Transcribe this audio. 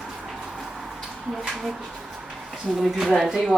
Şimdi bunu güzelce.